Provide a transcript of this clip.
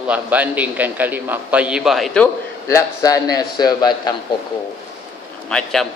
Allah bandingkan kalimah thayyibah itu laksana sebatang pokok. Macam.